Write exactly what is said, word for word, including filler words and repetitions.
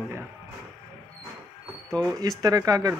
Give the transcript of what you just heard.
गया। तो इस तरह का अगर।